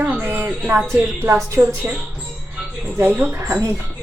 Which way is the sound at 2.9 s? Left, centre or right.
Right.